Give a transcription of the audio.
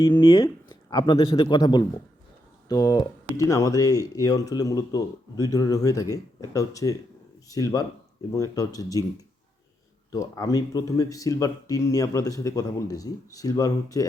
Tin নিয়ে আপনাদের সাথে কথা বলবো। তো টিন আমাদের এই অঞ্চলে মূলত দুই ধরনের হয়ে থাকে, একটা হচ্ছে সিলভার এবং একটা হচ্ছে জিঙ্ক। তো আমি প্রথমে সিলভার টিন নিয়ে আপনাদের সাথে কথা বলতেছি। সিলভার হচ্ছে।